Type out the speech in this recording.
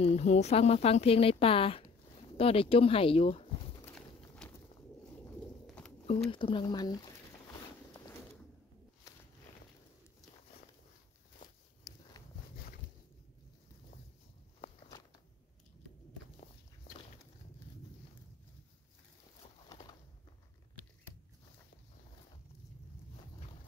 หูฟังมาฟังเพลงในป่า ต่อได้จ่มไห้อยู่ โอ้ย กำลังมัน